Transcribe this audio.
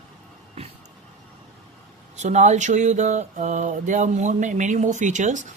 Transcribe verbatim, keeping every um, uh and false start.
So now I'll show you the uh, there are more many more features.